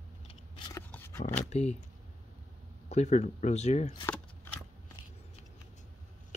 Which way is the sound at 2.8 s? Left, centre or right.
Left.